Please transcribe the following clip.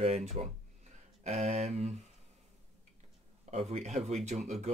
Strange one. Have we jumped the gun?